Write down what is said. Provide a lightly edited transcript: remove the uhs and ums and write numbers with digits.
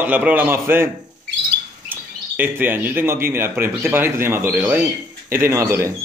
La prueba la vamos a hacer este año. Yo tengo aquí, mira, por ejemplo, este pajarito tiene más dores, ¿lo veis? Este tiene más dores.